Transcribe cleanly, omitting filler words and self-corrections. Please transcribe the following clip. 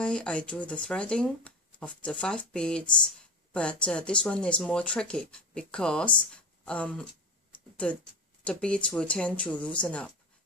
I do the threading of the 5 beads, but this one is more tricky because the beads will tend to loosen up.